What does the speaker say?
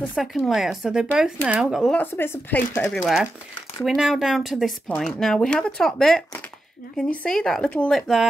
The second layer. So they're both now, we've got lots of bits of paper everywhere. So we're now down to this point. Now we have a top bit. Yeah. Can you see that little lip there?